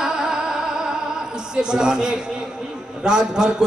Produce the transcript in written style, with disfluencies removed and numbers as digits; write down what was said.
इससे बड़ा शेर रात भर को।